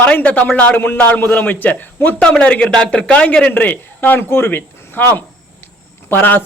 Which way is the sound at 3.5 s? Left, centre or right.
Left.